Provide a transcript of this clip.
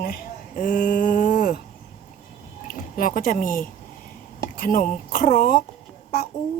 นะ เออ เราก็จะมี ขนมครกป้าอ้